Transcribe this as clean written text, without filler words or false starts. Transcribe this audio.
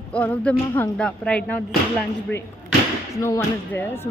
All of them are hung up right now. This is lunch break. So no one is there. So